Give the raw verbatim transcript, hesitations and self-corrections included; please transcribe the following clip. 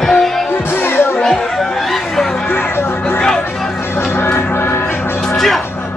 Let's go. Yeah.